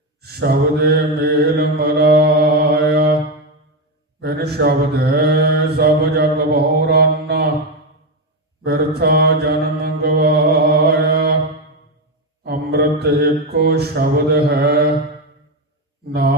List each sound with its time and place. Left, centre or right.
0.2 s mantra: right
4.2 s mantra: right
8.6 s mantra: right
12.4 s mantra: right